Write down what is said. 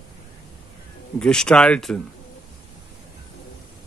Gestalten.